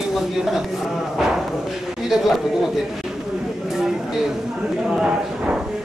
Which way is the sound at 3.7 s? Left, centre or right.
Centre.